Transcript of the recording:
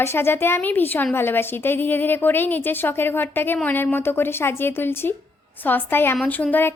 সাজাতে আমি ভীষণ ভালোবাসি, তাই ধীরে ধীরে করেই নিজের শখের ঘরটাকে মনের মতো করে সাজিয়ে তুলছি। সস্তায় এমন সুন্দর।